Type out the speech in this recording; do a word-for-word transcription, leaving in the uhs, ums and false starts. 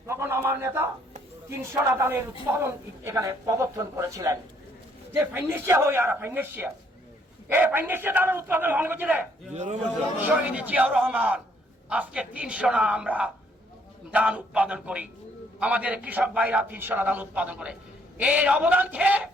তখন আমার নেতা তিনশো ধানের উৎপাদন এখানে প্রবর্তন করেছিলেন যে ফাইন্যান্সিয়া হয়ে আর ফাইন্যান্সিয়া এই ফাইন্যান্সিয়া ধানের উৎপাদন হন করেছিলেন শহীদ জিয়াউর রহমান। আজকে তিনশো না আমরা ধান উৎপাদন করি, আমাদের কৃষক ভাইরা তিনশো ধান উৎপাদন করে। এর অবদান কে?